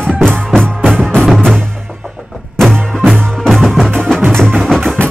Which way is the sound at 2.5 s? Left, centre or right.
Centre.